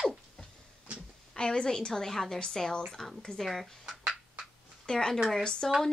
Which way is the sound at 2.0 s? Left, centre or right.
Centre.